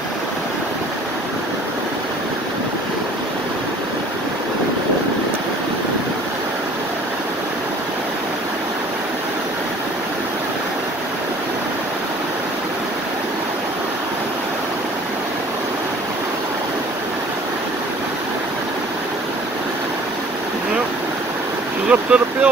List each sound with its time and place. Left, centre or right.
21.8 s boat: centre